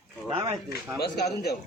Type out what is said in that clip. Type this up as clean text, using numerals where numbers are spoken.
काय माहिती. बस का अजून जाऊ.